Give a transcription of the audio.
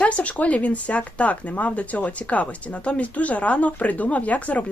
Навчався в школі він сяк так, не мав до цього цікавості, натомість дуже рано придумав, як заробляти.